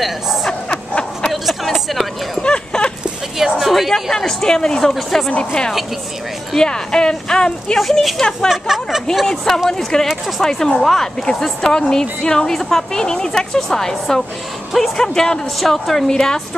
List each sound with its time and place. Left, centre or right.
0.0 s a woman's voice: centre
0.5 s a sound: centre
1.3 s a sound: centre
2.4 s clip-clop: left
3.3 s a woman's voice: centre
3.9 s a woman's voice: centre
4.9 s a woman's voice: centre
5.3 s speech: left
7.8 s a woman's voice: centre
8.2 s a woman's voice: centre
8.5 s speech: centre
9.7 s a woman's voice: centre